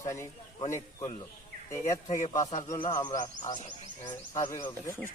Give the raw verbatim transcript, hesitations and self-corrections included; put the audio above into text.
অনেক করলো। তো এর থেকে বাঁচার জন্য আমরা সার্ভে অফিসে।